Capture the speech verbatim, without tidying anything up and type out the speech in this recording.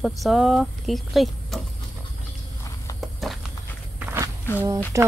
Có gió kỹ kỹ. Rồi.